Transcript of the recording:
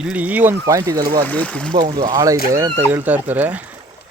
ಇಲ್ಲಿ ಈ ಒಂದು ಪಾಯಿಂಟ್ ಇದೆ ಅಲ್ವಾ, ಅಲ್ಲಿ ತುಂಬ ಒಂದು ಆಳ ಇದೆ ಅಂತ ಹೇಳ್ತಾ ಇರ್ತಾರೆ.